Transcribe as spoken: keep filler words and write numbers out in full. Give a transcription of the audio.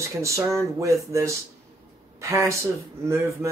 Concerned with this passive movement.